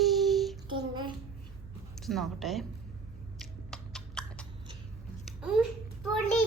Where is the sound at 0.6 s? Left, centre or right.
Centre.